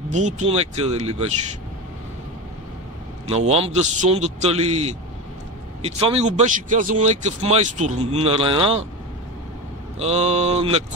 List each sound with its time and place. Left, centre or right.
0.1 s speech: right
3.3 s speech: centre
9.9 s speech: centre